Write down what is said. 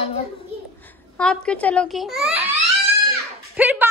आप क्यों चलोगी फिर?